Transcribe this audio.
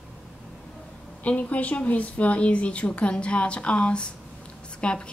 Any question, please feel easy to contact us. Skype.